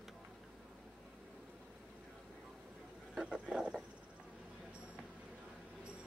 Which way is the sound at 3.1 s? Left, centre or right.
Centre.